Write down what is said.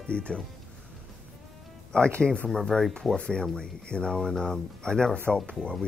D2. I came from a very poor family, you know, and I never felt poor. We